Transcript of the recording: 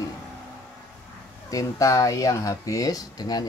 Tinta yang habis dengan